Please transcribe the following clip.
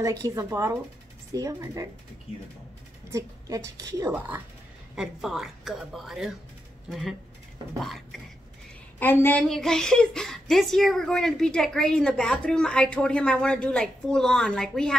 Like he's a bottle. See him right there? Tequila bottle. A tequila. A vodka bottle. Vodka. And then you guys, this year we're going to be decorating the bathroom. I told him I want to do like full on. Like we have.